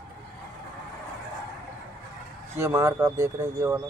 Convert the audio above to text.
ये मार्क आप देख रहे हैं, ये वाला।